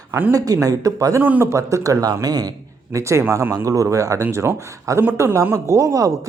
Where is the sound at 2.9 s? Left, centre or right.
Right.